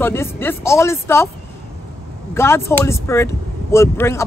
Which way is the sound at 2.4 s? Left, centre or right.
Centre.